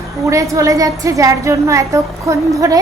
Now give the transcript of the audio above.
উড়ে চলে যাচ্ছে, যার জন্য এতক্ষণ ধরে।